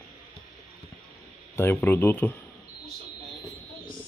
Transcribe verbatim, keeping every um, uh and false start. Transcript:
Tá aí o produto.